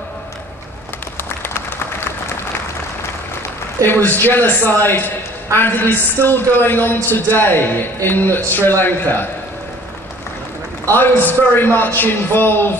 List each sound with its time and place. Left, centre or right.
1.1 s applause: left
3.8 s a man's voice: left
11.0 s a man's voice: left